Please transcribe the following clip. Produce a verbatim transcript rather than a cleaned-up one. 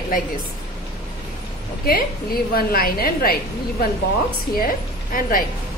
Like this. Okay, leave one line and write. Leave one box here and write.